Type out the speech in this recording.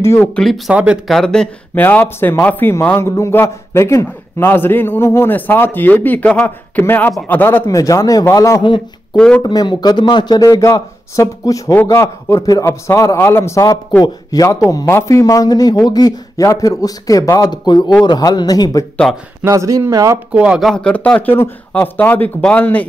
Video clip साबित कर दें, मैं आपसे माफ़ी मांग लूँगा। लेकिन नाजरीन, उन्होंने साथ ये भी कहा कि मैं अब अदालत में जाने वाला हूँ, कोर्ट में मुकदमा चलेगा, सब कुछ होगा और फिर अबसार आलम साहब को या तो माफ़ी मांगनी होगी या फिर उसके बाद कोई और हल नहीं बचता। नाजरीन, मैं आपको आगाह करता चलूँ, आफ्ताब इकबाल ने।